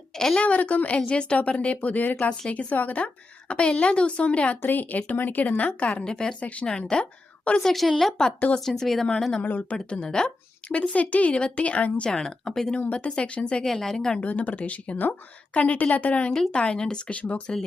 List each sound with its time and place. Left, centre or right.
0.3 s a woman's voice: left
4.6 s speech: left; by 6.3 s centre
6.4 s a woman's voice: left
6.7 s a woman's voice: centre
7.6 s a woman's voice: centre
9.4 s speech: left
9.7 s a woman's voice: centre
12.9 s a woman's voice: left
13.7 s a woman's voice: centre
14.2 s a woman's voice: left